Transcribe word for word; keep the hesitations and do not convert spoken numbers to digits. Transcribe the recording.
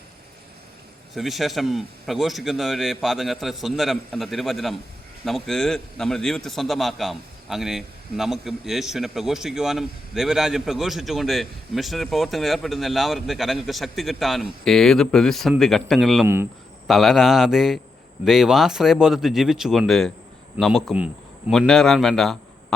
സുവിശേഷം പ്രഘോഷിക്കുന്നവരുടെ പാദങ്ങൾ എത്ര സുന്ദരം എന്ന തിരുവചനം നമുക്ക് നമ്മുടെ ജീവിതത്തിൽ സ്വന്തമാക്കാം. അങ്ങനെ നമുക്ക് യേശുവിനെ പ്രഘോഷിക്കുവാനും ദൈവരാജ്യം പ്രഘോഷിച്ചുകൊണ്ട് മിഷണറി പ്രവർത്തനങ്ങളിൽ ഏർപ്പെടുന്ന എല്ലാവർക്കും കരങ്ങൾക്ക് ശക്തി കിട്ടാനും ഏത് പ്രതിസന്ധി ഘട്ടങ്ങളിലും തളരാതെ ദൈവാശ്രയബോധത്തിൽ ജീവിച്ചുകൊണ്ട് നമുക്കും മുന്നേറാൻ വേണ്ട.